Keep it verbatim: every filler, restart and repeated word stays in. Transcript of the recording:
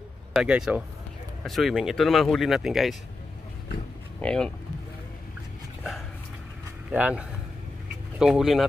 Guys, oh. Swimming. Ito naman huli natin, guys. Ngayon. Yan. Itong huli natin.